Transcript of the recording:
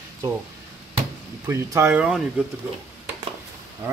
So you put your tire on, you're good to go.